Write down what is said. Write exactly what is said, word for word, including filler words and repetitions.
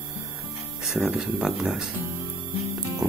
seratus empat belas.